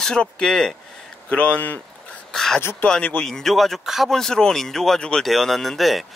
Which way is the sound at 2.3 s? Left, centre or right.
Centre.